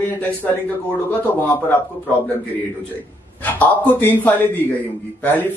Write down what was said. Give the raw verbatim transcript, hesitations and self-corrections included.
Text spelling का code होगा, तो वहां पर आपको प्रॉब्लम क्रिएट हो जाएगी। आपको तीन फाइलें दी गई होंगी। पहली।